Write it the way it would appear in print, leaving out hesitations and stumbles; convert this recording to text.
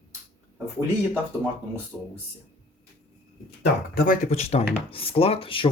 В олії та в томатному соусі. Так, давайте почитаємо склад, що.